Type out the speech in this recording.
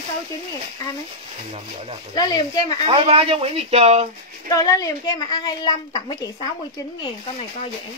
69 ngàn ai mấy? Lên liền cho em mà A25. Ba cho Nguyễn thì chờ. Rồi lên liền cho em mà A25 tặng mấy chị 69 ngàn, con này co giãn.